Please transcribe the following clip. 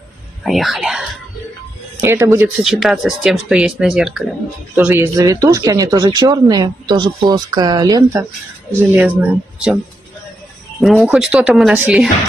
Поехали. И это будет сочетаться с тем, что есть на зеркале. Тоже есть завитушки, они тоже черные, тоже плоская лента железная. Все. Ну, хоть что-то мы нашли.